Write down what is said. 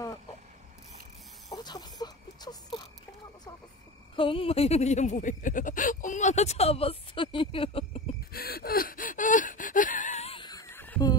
잡았어. 미쳤어. 엄마 나 잡았어. 엄마 이거 뭐예요? 엄마 나 잡았어.